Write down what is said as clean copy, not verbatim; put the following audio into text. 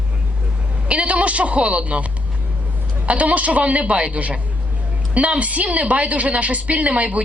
І не тому, що холодно, а тому, що вам не байдуже. Нам всім не байдуже наше спільне майбутнє.